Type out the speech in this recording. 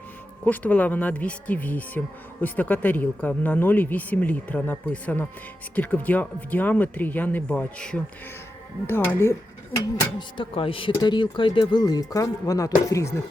Коштувала вона 208. Ось така тарілка на 0,8 літра написано. Скільки в діаметрі, я не бачу. Далі ось така ще тарілка йде велика. Вона тут в різних.